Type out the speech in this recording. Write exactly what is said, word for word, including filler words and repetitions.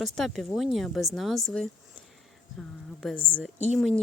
Проста півонія без назви, без імені.